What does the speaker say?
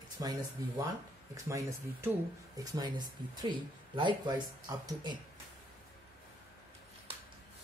X minus b1, x minus b2, x minus b3, likewise up to n.